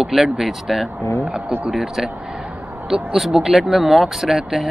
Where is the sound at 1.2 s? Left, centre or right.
Right.